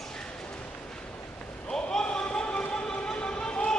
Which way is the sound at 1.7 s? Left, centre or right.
Centre.